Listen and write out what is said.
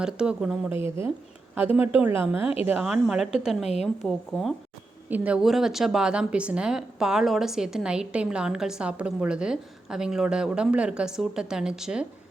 மருத்துவ குணமுடையது. அது மட்டும் இல்லாமல் இது ஆண் மலட்டுத்தன்மையையும் போக்கும். இந்த ஊற வச்ச பாதாம் பிசினை பாலோடு சேர்த்து நைட் டைமில் ஆண்கள் சாப்பிடும் பொழுது அவங்களோட உடம்புல இருக்க சூட்டை தணித்து.